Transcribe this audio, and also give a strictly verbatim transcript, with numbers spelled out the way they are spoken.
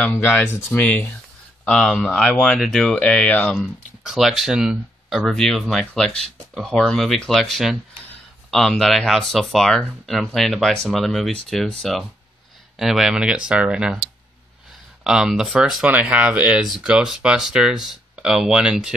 Um, guys, it's me. Um, I wanted to do a um, collection, a review of my collection, horror movie collection, um, that I have so far, and I'm planning to buy some other movies too. So, anyway, I'm gonna get started right now. Um, the first one I have is Ghostbusters uh, one and two.